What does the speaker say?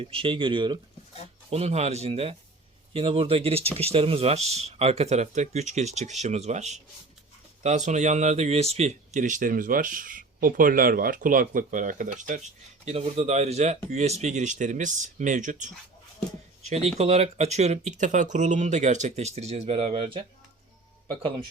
Bir şey görüyorum. Onun haricinde yine burada giriş çıkışlarımız var. Arka tarafta güç giriş çıkışımız var. Daha sonra yanlarda USB girişlerimiz var. Hoparlör var. Kulaklık var arkadaşlar. Yine burada da ayrıca USB girişlerimiz mevcut. Şöyle ilk olarak açıyorum. İlk defa kurulumunu da gerçekleştireceğiz beraberce. Bakalım.